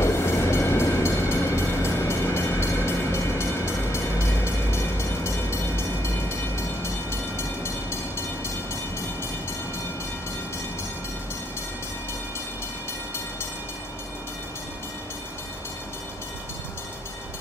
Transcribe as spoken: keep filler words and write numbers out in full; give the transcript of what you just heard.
(no speech)